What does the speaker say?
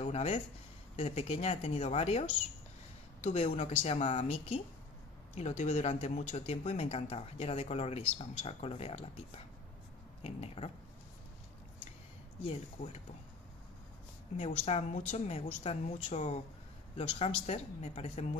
Alguna vez. Desde pequeña he tenido varios. Tuve uno que se llama Mickey y lo tuve durante mucho tiempo y me encantaba. Y era de color gris. Vamos a colorear la pipa en negro. Y el cuerpo. Me gustaban mucho, me gustan mucho los hámster, me parecen muy